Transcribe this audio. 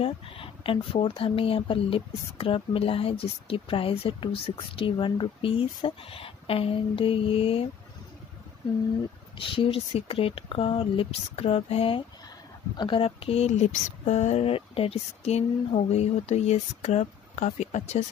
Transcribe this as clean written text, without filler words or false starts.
And fourth हमें यहाँ पर लिप स्क्रब मिला है जिसकी प्राइस है 261 रुपीज़। एंड ये शीर सीक्रेट का लिप स्क्रब है। अगर आपके लिप्स पर डेड स्किन हो गई हो तो ये स्क्रब काफ़ी अच्छे से।